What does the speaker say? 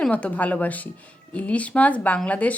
মতো ভালোবাসি। ইলিশ মাছ বাংলাদেশ।